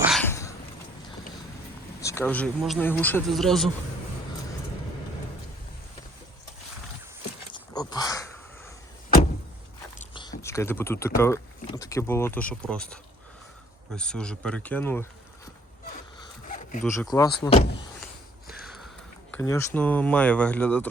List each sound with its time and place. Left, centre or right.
0.0 s a sound: centre
2.0 s speech: centre
7.5 s dog: centre
10.0 s speech: centre
16.2 s zipper: left
17.0 s speech: centre
19.3 s speech: centre